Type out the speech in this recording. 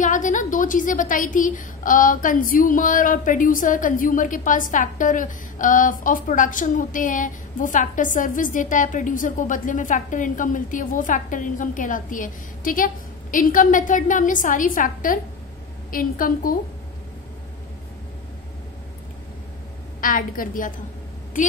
याद है ना, दो चीजें बताई थी, कंज्यूमर और प्रोड्यूसर। कंज्यूमर के पास factor of production होते हैं, वो फैक्टर सर्विस देता है प्रोड्यूसर को, बदले में फैक्टर इनकम मिलती है, वो फैक्टर इनकम कहलाती है। ठीक है, इनकम मेथड में हमने सारी फैक्टर इनकम को ऐड कर दिया था।